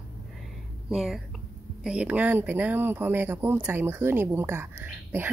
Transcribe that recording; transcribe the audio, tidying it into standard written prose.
เนี่ย ก็เฮ็ดงานไปนำ พ่อแม่ก็ภูมิใจ มื้อคืนนี้บุ๋มก็ไป